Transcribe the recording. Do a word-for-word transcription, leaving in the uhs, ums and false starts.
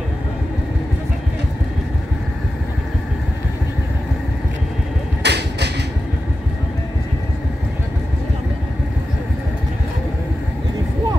Il est froid.